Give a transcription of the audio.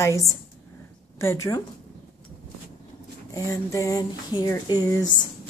Size bedroom. And then here is